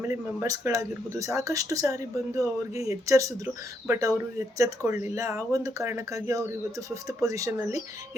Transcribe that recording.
ಮೆಂಬರ್ಸ್ಗಳಾಗಿರ್ಬೋದು, ಸಾಕಷ್ಟು ಸಾರಿ ಬಂದು ಅವ್ರಿಗೆ ಎಚ್ಚರಿಸಿದ್ರು. ಬಟ್ ಅವರು ಎಚ್ಚೆತ್ಕೊಳ್ಳಿಲ್ಲ. ಆ ಒಂದು ಕಾರಣಕ್ಕಾಗಿ ಅವರು ಇವತ್ತು ಫಿಫ್ತ್ ಪೊಸಿಷನಲ್ಲಿ.